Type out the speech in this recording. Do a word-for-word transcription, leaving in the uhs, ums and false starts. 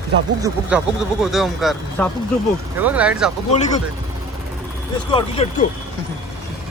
झापूक झुपूक झापूक झुपूक होतोय ओमकार. झापूक झुपूक. हे बघ, लाईट झापूक गोळी झुपूक होतोय. इसको.